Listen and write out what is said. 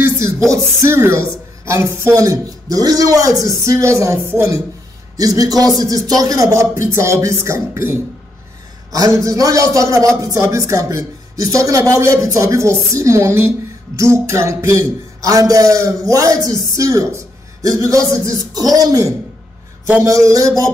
Is both serious and funny. The reason why it is serious and funny is because it is talking about Peter Obi's campaign. And it is not just talking about Peter Obi's campaign, it's talking about where Peter Obi for see money do campaign. And why it is serious is because it is coming from a Labour